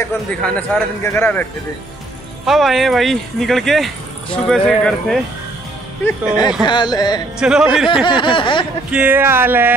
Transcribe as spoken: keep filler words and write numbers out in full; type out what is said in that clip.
कौन दिखाने, सारा दिन के घर बैठे थे। अब आए हैं भाई निकल के सुबह से घर से, तो क्या हाल है? चलो फिर क्या हाल है।